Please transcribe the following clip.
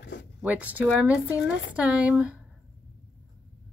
Which two are missing this time?